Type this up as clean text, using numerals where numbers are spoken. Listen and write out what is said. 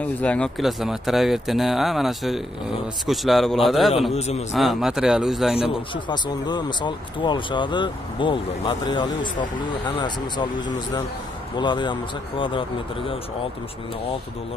O'zlaring olib kelasizlar, mana travertini, mana shu skotchlari bo'ladi buni. O'zimizdan. Ha, materiali o'zlaringdan. Shu fasonni misol kutib olishadi, bo'ldi. Materiali, usta puli hammasi misol o'zimizdan bo'ladigan bo'lsa, kvadrat metriga o'sha 60 mingdan 6 dollar.